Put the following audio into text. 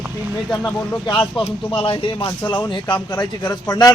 मी त्यांना बोललो की आजपासून तुम्हाला हे माणसं लावून हे काम करायची गरज पडणार.